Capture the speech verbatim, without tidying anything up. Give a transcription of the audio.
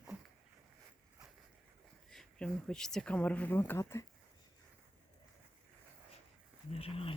Прям не хочеться камеру вимикати. Нереально.